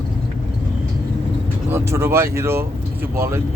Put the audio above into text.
তোমার ছোট ভাই হিরো কিছু বলে।